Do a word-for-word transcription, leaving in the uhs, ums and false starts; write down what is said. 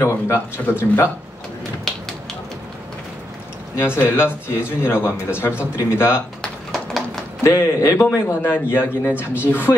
라고 합니다. 잘 부탁드립니다. 안녕하세요. 엘라스트 예준이라고 합니다. 잘 부탁드립니다. 네, 앨범에 관한 이야기는 잠시 후에.